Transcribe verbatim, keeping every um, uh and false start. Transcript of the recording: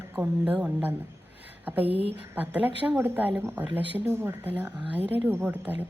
കൊണ്ട് ഉണ്ടെന്ന്. അപ്പോൾ ഈ പത്ത് ലക്ഷം കൊടുത്താലും ഒരു ലക്ഷം രൂപ കൊടുത്താലും ആയിരം രൂപ കൊടുത്താലും.